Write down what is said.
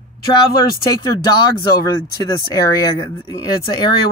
Travelers take their dogs over to this area. It's an area